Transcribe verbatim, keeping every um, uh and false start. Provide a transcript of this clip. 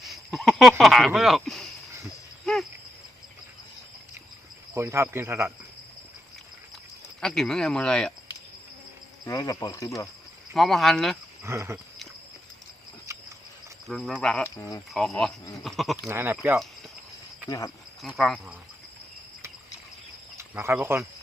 หายไปแล้ว คนชอบกินสลัด ถ้ากินไม่ไงมันอะไรอ่ะ แล้วจะเปิดคลิปเลย มองมาหันเลย รุนรุนปากแล้วขอขอ ไหนไหนเปรี้ยว นี่ครับ ฟัง มาครับทุกคน